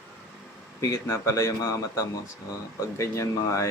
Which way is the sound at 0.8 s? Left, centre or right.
Left.